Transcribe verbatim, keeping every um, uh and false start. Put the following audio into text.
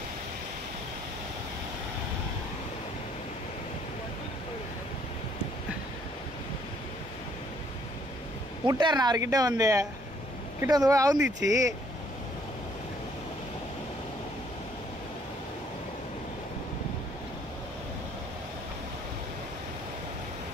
விட்டார். நான் அவர்கிட்ட வந்து கிட்ட வந்து அவுந்துச்சு.